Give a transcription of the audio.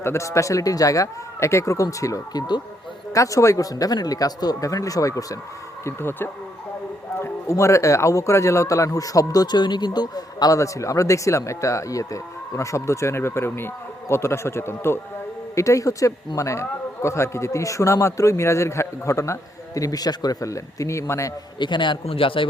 তাদের স্পেশালিটির জায়গা এক এক রকম ছিল, কিন্তু কাজ সবাই করছেন, ডেফিনেটলি কাজ তো ডেফিনেটলি সবাই করছেন, কিন্তু হচ্ছে আবু বকর রাদিয়াল্লাহু তাআলা আনহুর শব্দ চয়নই কিন্তু আলাদা ছিল। আমরা দেখছিলাম একটা ইয়েতে ওনার শব্দ চয়নের ব্যাপারে উনি কতটা সচেতন। তো এটাই হচ্ছে মানে কথা আর কি, যে তিনি শোনা মাত্রই মিরাজের ঘটনা তিনি বিশ্বাস করে ফেললেন। তিনি মানে এখানে আর কোনো যাচাই।